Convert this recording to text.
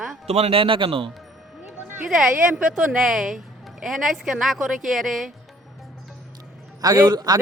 তোমার নেয় না কেন? কি রে, এমপি তো নেয়, এখানে আজকে না করে কি আরে? আগে।